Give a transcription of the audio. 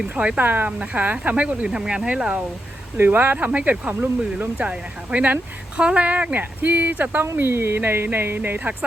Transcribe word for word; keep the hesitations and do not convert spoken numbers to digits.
คล้อยตามนะคะทำให้คนอื่นทำงานให้เรา หรือว่าทำให้เกิดความร่วมมือร่วมใจนะคะ เพราะฉะนั้นข้อแรกเนี่ยที่จะต้องมีในในในทักษะ